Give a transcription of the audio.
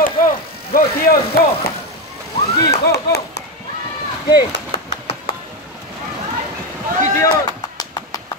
Go, go, Tion, go. Sige, go, go. Okay. Sige, Tion.